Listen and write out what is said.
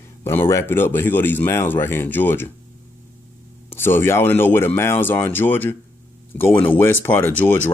But I'm going to wrap it up. But here go these mounds right here in Georgia. So if y'all want to know where the mounds are in Georgia, go in the west part of Georgia.